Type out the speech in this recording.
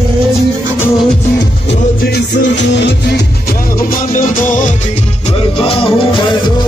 करता हूँ मैं।